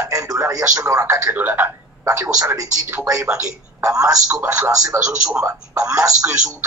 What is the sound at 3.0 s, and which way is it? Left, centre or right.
Speech, right.